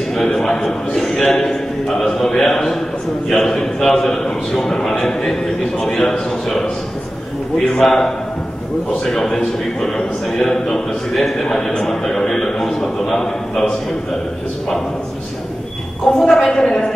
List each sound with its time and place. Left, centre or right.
0.2 s a man's voice: centre
7.8 s a man's voice: centre
11.1 s a man's voice: centre
11.4 s a man's voice: centre
16.2 s a man's voice: centre